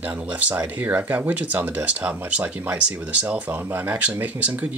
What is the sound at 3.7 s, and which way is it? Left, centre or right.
Speech, right.